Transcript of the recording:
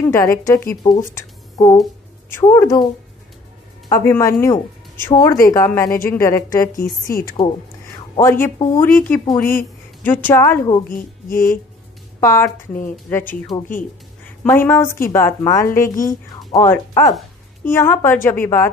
Director की post को छोड़ दो। अभिमन्यु छोड़ देगा मैनेजिंग डायरेक्टर की सीट को और ये पूरी की पूरी जो चाल होगी ये पार्थ ने रची होगी। महिमा उसकी बात मान लेगी और अब यहाँ पर जब ये बात।